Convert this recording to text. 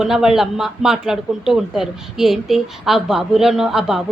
వాళ్ళ అమ్మ మాట్లాడుకుంటూ ఉంటారు. ఏంటి ఆ బాబురాను ఆ బాబు.